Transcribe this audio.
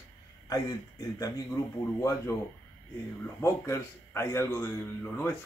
Hay del también grupo uruguayo Los Mockers, hay algo de lo nuestro.